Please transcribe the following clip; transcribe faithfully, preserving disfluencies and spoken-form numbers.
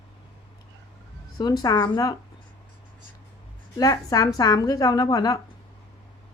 ศูนย์สามเนาะ และสามสามคือเก่าเนาะพ่อเนาะ